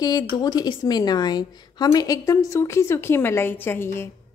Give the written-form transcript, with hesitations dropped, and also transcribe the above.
कि दूध इसमें ना आए, हमें एकदम सूखी सूखी मलाई चाहिए।